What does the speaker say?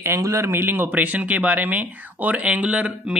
Angular milling operation के बारे में और एंगुलर।